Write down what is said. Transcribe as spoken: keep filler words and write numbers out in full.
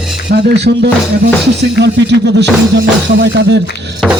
তাদের সুন্দর এবং সুশৃঙ্খল পিটি প্রদর্শনীর জন্য সবাই তাদের।